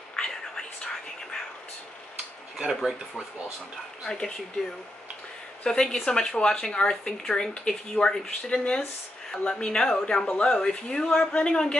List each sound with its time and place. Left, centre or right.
0.1 s whispering: centre
2.7 s speech: centre
5.6 s speech: centre